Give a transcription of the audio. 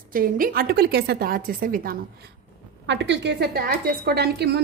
చేయండి. అటుకుల కేసరి తయారు చేసే విధానం. అటుకుల కేసరి తయారు చేసుకోవడానికి ముందు